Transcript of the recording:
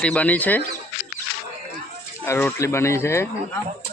બની છે, આ રોટલી બની છે.